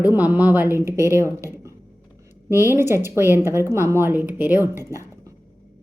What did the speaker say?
మా అమ్మ వాళ్ళ ఇంటి పేరే ఉంటుంది. నేను చచ్చిపోయేంత వరకు మా అమ్మ వాళ్ళ ఇంటి పేరే ఉంటుంది నాకు.